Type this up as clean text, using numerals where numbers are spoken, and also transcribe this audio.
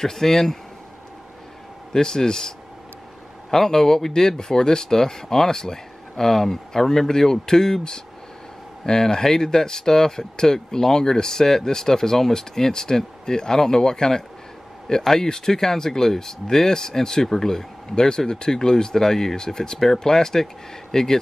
Thin. This is, I don't know what we did before this stuff, honestly. I remember the old tubes, and I hated that stuff. It took longer to set. This stuff is almost instant. I don't know what kind of, I use two kinds of glues, this and super glue. Those are the two glues that I use. If it's bare plastic, it gets